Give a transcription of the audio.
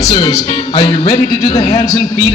Dancers, are you ready to do the hands and feet?